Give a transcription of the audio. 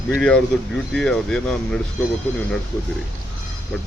Media ಅವ್ರದ್ದು duty, ಅವ್ರದ್ದೇನೋ ನಡೆಸ್ಕೋಬೇಕು, ನೀವು ನಡ್ಸ್ಕೋತೀರಿ. But.